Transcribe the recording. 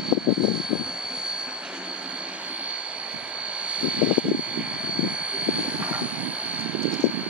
(no speech)